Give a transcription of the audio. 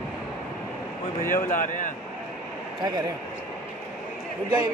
कोई भैया बुला रहे हैं। क्या कह रहे हैं? रुक जाइए।